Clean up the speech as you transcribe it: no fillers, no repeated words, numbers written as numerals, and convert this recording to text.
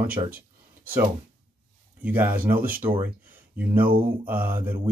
Church. So you guys know the story. You know that we